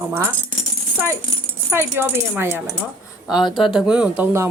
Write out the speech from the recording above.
ပါ။ Size ပြောပေးရမှရမယ်နော်။အော်သူတကွင်းကို3000။